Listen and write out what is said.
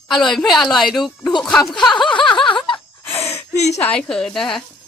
อร่อยไม่อร่อยดูความข้าว พี่ชายเขินนะคะ